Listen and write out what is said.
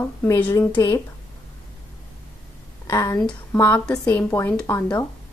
Measuring tape and mark the same point on the